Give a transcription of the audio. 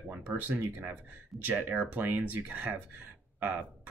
One person. You can have jet airplanes. You can have